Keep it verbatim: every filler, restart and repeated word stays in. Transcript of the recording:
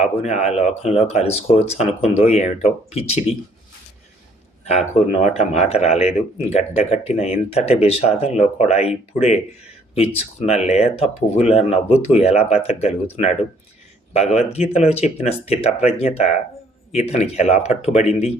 బాబుని ఆ లోకంలో కలుసుకోవచ్చు అనుకుందో ఏమిటో పిచ్చిది. నాకు నోట మాట రాలేదు. గడ్డకట్టిన ఇంతటి విషాదంలో కూడా ఇప్పుడే విచ్చుకున్న లేత పువ్వులా నవ్వుతూ ఎలా బతకగలుగుతున్నాడు? భగవద్గీతలో చెప్పిన స్థితప్రజ్ఞత ఇతనికి ఎలా పట్టుబడింది?